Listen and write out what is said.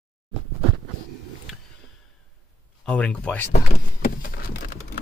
Aurinko paistaa.